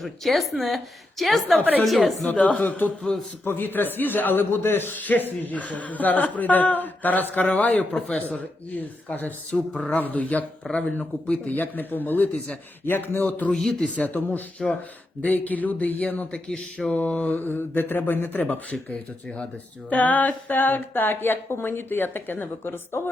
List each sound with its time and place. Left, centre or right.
0.0 s speech: centre
2.2 s a man's voice: centre
9.5 s a man's voice: centre; by 13.2 s left
13.2 s a man's voice: left
13.5 s a sound: centre
13.8 s a man's voice: left
16.5 s a sound: centre
16.9 s a man's voice: left